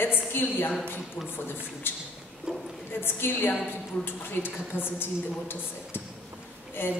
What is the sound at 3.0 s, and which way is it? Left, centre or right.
Speech, left.